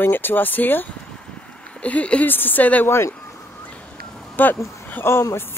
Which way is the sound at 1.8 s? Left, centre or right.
Left.